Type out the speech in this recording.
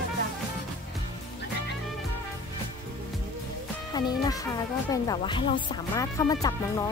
อันนี้นะคะก็เป็นแบบว่าให้เราสามารถเข้ามาจับน้อง